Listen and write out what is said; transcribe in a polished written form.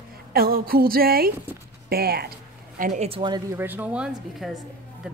LL Cool J, bad. And it's one of the original ones because the